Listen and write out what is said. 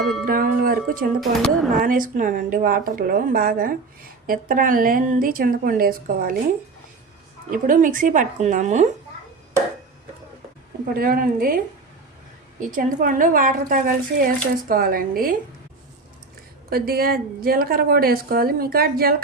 గ్రాముల వరకు చింతపండు నానేసుకున్నానండి వాటర్లో. బాగా ఎత్తరం లేనిది చింతపండు వేసుకోవాలి. ఇప్పుడు మిక్సీ పట్టుకుందాము. ఇప్పుడు చూడండి, ఈ చింతపండు వాటర్తో కలిసి వేసేసుకోవాలండి. కొద్దిగా జీలకర్ర కూడా వేసుకోవాలి. మీకు జీలకర్ర.